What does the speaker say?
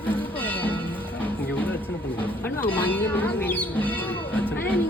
இங்கே உள்ள அர்ச்சனை பண்ணுவாங்க. பண்ணுவாங்கம்மா, இங்கே பண்ணுவாங்க, மேலே பண்ணுவாங்க. அர்ச்சனை.